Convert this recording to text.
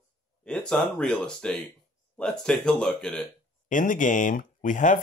It's Unreal Estate. Let's take a look at it. In the game, we have